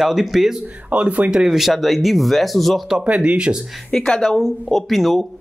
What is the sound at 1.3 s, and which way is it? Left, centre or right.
Speech, centre.